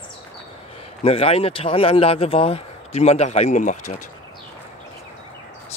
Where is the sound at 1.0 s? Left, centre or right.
Left.